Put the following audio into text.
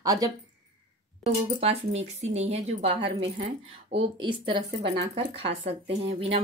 और जब लोगों के पास मिक्सी नहीं है, जो बाहर में है, वो इस तरह से बनाकर खा सकते हैं बिना।